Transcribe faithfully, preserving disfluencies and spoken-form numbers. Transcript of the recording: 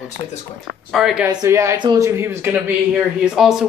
Let's make this quick. Alright guys, so yeah, I told you he was gonna be here. He is also